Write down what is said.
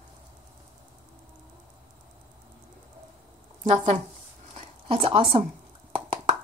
Nothing. That's awesome.